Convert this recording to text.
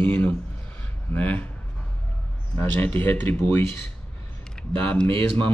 Né? A gente retribui da mesma